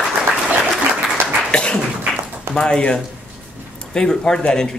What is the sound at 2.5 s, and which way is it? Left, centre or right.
Speech, centre.